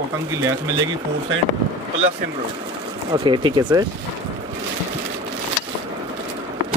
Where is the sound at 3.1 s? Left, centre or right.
Centre.